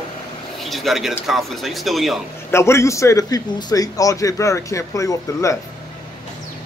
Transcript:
He just got to get his confidence. He's still young. Now, what do you say to people who say R.J. Barrett can't play off the left?